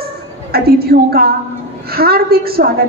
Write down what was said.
अतिथियों का हार्दिक स्वागत।